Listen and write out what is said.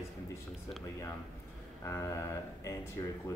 Conditions, certainly anterior.